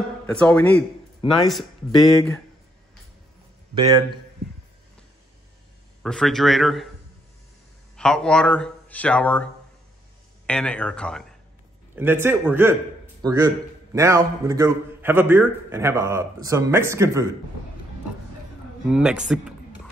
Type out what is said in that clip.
That's all we need. Nice big bed, refrigerator, hot water, shower, and an aircon. And that's it, we're good. We're good. Now I'm gonna go have a beer and have some Mexican food. Mexican.